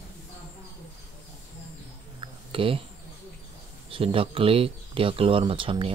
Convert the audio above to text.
Oke, sudah klik, dia keluar macam ni.